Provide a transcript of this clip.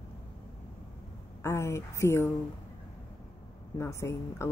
I feel nothing.